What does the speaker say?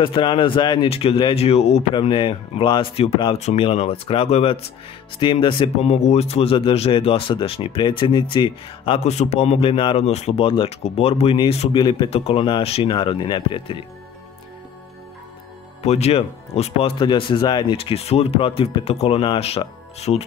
Strana zajednički određuju upravne vlasti u pravcu Milanovac-Kragujevac, s tim da se po mogućstvu zadrže dosadašnji predsjednici ako su pomogli narodno-oslobodilačku borbu i nisu bili petokolonaši i narodni neprijatelji. Po Đ. Uspostavlja se zajednički sud protiv petokolonaša, sud.